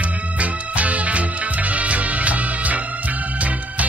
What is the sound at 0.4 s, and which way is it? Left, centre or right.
Music, right.